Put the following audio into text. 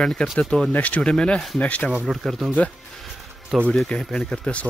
And करते, तो next video में ना next time upload कर दूँगा। तो वीडियो कहीं पे एंड करते। सो।